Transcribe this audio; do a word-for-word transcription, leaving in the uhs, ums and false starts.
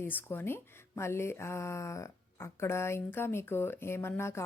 తీసుకొని మళ్ళీ అక్కడ ఇంకా మీకు ఏమన్నా.